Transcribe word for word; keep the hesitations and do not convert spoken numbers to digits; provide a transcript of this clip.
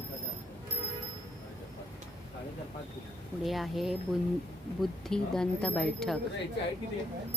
पुढे आहे बुन बुद्धिदंत बैठक.